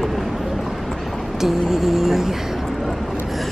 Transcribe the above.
D.